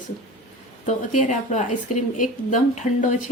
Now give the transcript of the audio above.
તો અત્યારે આપણો આઈસ્ક્રીમ એકદમ ઠંડો છે.